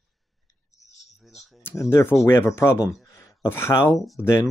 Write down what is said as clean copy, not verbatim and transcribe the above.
And therefore we have a problem of how then